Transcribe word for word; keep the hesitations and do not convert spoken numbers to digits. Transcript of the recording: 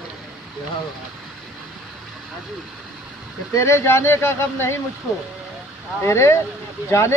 कि तेरे जाने का गम नहीं मुझको, तेरे जाने।